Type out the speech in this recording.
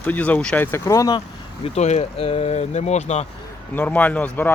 Тоді загущається крона, в итоге не можна нормально збирати.